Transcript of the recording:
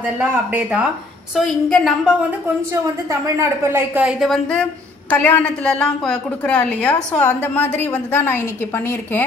அதெல்லாம் அப்படியே தான். ஸோ இங்கே நம்ம வந்து கொஞ்சம் வந்து தமிழ்நாடு இப்போ லைக் இது வந்து கல்யாணத்துலலாம் கொடுக்குறா இல்லையா, ஸோ அந்த மாதிரி வந்து தான் நான் இன்றைக்கி பண்ணியிருக்கேன்.